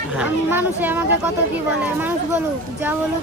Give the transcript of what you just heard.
মানুষে আমাকে কত কি বলে, মানুষ বলুক যা বলুক।